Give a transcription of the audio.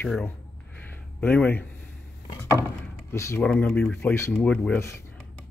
Material. But anyway, this is what I'm going to be replacing wood with.